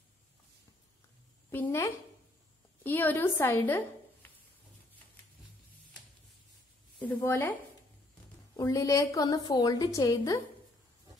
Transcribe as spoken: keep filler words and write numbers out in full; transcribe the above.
പിന്നെ ഈ ഒരു സൈഡ് ഇതുപോലെ ഉള്ളിലേക്കൊന്ന് ഫോൾഡ് ചെയ്ത്.